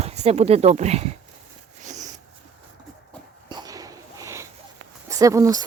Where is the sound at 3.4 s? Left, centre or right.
Centre.